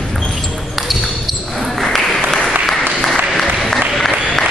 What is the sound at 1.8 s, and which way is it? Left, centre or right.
Applause, centre.